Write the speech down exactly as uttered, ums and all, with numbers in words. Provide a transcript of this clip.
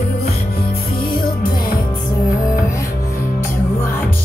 Feel better to watch.